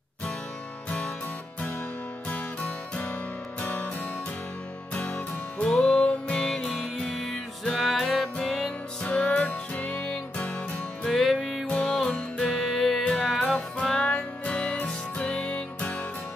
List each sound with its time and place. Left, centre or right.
0.8 s music: left
3.6 s music: left; by 7.1 s centre
7.1 s music: centre; by 9.5 s left
9.5 s music: left
11.1 s music: centre
11.6 s music: centre